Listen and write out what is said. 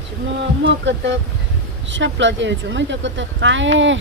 Chỉ mua cái tơ sắp là gì chúng mới cho cái tơ cái.